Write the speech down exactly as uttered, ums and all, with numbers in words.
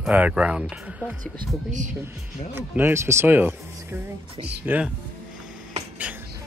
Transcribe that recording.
Uh, ground. I thought it was for weeding. No. No, it's for soil. Scraping. Yeah.